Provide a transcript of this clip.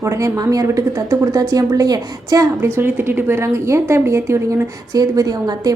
உடனே மாமியார் வீட்டுக்கு தத்து கொடுத்தாச்சு என் பிள்ளைய, சே அப்படின்னு சொல்லி திட்டிட்டு போயிடுறாங்க. ஏன் இப்படி ஏற்றி விடுறீங்கன்னு சேதுபதி அவங்க அத்தையை.